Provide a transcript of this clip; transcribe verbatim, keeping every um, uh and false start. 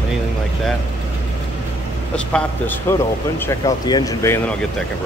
anything like that. Let's pop this hood open, check out the engine bay, and then I'll get that converter.